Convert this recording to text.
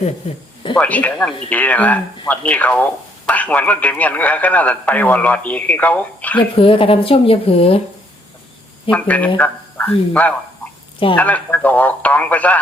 ก็เสียเงินดีๆ นั่นแหละ วันนี้เขา วันมันเสียเงินก็น่าจะไปวันรอดดีคือเขา อย่าเผลอค่ะท่านผู้ชม อย่าเผลอ อย่าเผลอ มันเป็นจังซั่น แล้ว จ้ะ อันนั้นก็ออกตองไปซะ